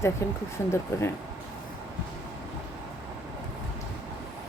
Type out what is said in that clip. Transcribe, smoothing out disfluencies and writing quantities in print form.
দেখেন খুব সুন্দর করে।